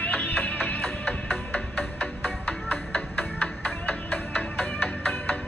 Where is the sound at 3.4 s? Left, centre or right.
Left.